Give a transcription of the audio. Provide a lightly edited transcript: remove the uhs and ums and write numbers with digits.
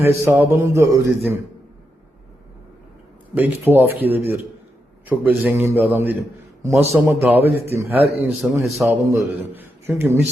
Hesabını da ödedim. Belki tuhaf gelebilir. Çok böyle zengin bir adam değilim. Masama davet ettiğim her insanın hesabını da ödedim. Çünkü.